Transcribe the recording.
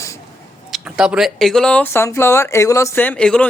তারপরে এগুলো সানফ্লাওয়ার, এগুলো সেম, এগুলো।